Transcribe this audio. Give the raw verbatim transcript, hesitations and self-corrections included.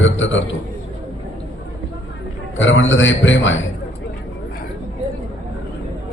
व्यक्त करतो. खरं म्हटलं तर हे प्रेम आहे.